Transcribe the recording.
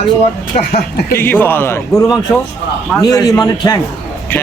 কি কি পাওয়া যায়? গরু মাংস, নিয়েরি মানে ঠ্যাং।